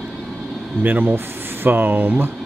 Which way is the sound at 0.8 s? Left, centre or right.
Right.